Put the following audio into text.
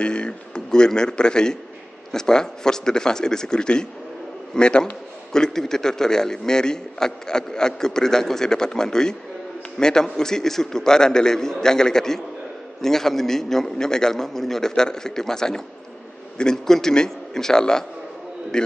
Gouverneur, préfet yi, n'est-ce pas, force de défense et de sécurité yi, mais tam collectivité territoriales yi, maires yi ak président conseil départementaux yi, mais tam aussi et surtout parents d'élèves yi, jàngalekat yi, ñi nga xam ne nii ñoom également mënuñoo def dara effectivement saa ñoom. Dinañ continuer, incha Allah.